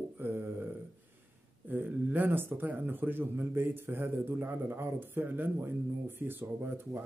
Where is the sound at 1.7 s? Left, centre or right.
Right.